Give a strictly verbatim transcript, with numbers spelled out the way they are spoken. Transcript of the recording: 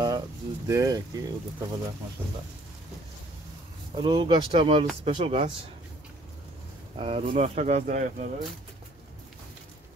দেয় কি ও দেখতে পারা মাশাআল্লাহ। আর ও গাছটা আমার স্পেশাল গাছ। আর অন্য একটা গাছ দেখাই আপনারা।